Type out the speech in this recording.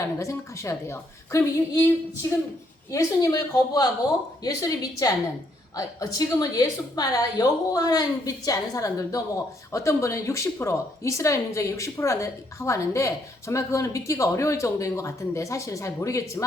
걸 생각하셔야 돼요. 그럼 지금 예수님을 거부하고 예수를 믿지 않는, 지금은 예수뿐만 아니라 여호와 하나님 믿지 않은 사람들도 뭐 어떤 분은 60%, 이스라엘 민족의 60%라고 하고 하는데 정말 그거는 믿기가 어려울 정도인 것 같은데 사실은 잘 모르겠지만.